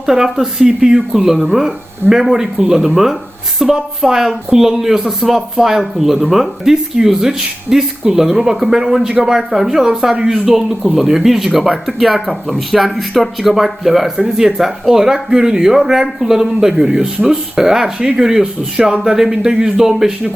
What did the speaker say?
Tarafta CPU kullanımı, memory kullanımı, swap file kullanılıyorsa swap file kullanımı, disk usage, disk kullanımı. Bakın, ben 10 GB vermiş, adam sadece %10'unu kullanıyor. 1 GB'lık yer kaplamış. Yani 3-4 GB bile verseniz yeter olarak görünüyor. RAM kullanımını da görüyorsunuz. Her şeyi görüyorsunuz. Şu anda RAM'in de %15'ini.